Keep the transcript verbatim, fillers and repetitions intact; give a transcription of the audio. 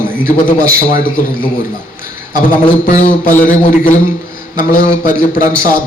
ഇരുപത് വർഷമായിട്ട് തുടർന്ന് പോരുന്ന. അപ്പം നമ്മളിപ്പോഴും പലരെയും ഒരിക്കലും നമ്മൾ പരിചയപ്പെടാൻ സാധ്യത.